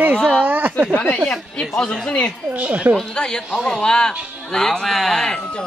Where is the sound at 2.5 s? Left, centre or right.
Right.